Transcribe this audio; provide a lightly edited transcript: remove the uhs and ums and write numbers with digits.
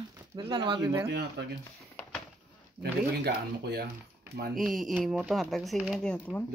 Bel, ano, Bel? Imo to hatag yan. Kaya di paginggaan mo, kuya. Man. Imo to hatag siya, di na to man.